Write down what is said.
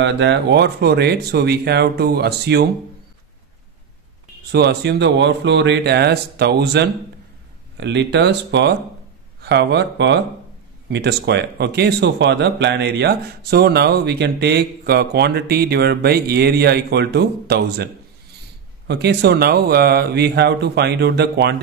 The overflow rate, so we have to assume the overflow rate as 1000 liters per hour per meter square. Okay, so for the plan area, so now we can take quantity divided by area equal to 1000. Okay, so now we have to find out the quantity.